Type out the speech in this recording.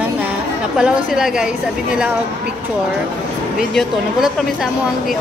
Na napalaw sila guys, sabi nila og picture, video to. Nagulat kami sa amo ang.